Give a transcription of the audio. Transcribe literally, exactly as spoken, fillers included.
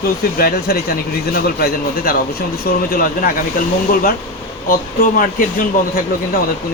Exclusive bridal sari চান একটু reasonable প্রাইসের মধ্যে, তারা অবশ্যই আমাদের শোরুমে চলে আসবেন। আগামীকাল মঙ্গলবার অত্র মার্কেট জোন বন্ধ থাকলেও কিন্তু আমাদের।